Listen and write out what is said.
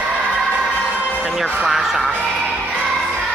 Turn your flash off.